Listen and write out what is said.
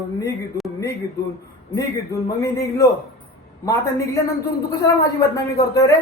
निघ इथून, निघ इथून, निघ इथून. मग मी निघलो. मग आता निघल्यानंतर तू कशाला माझी बदनामी करतोय रे?